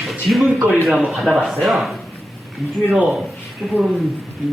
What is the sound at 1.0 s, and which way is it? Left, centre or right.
Speech, centre.